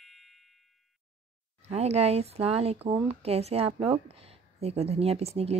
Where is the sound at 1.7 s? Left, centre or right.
Right.